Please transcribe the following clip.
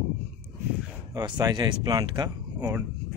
Size है इस plant का। और।